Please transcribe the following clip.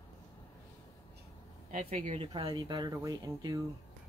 I figured it'd probably be better to wait and do